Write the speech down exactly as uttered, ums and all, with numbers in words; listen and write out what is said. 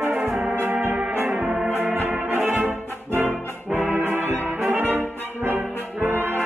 (no speech)